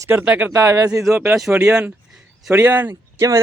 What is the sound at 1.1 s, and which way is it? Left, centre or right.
Speech, right.